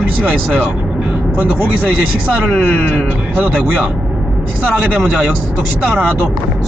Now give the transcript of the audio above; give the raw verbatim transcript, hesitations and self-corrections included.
비치가 있어요. 그런데 거기서 이제 식사를 해도 되고요. 식사를 하게 되면 제가 역시 또 식당을 하나 또.